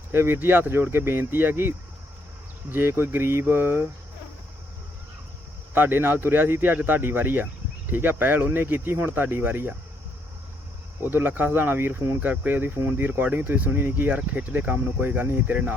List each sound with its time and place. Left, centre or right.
0.1 s speech: right
2.7 s speech: right
5.7 s speech: right
11.0 s speech: right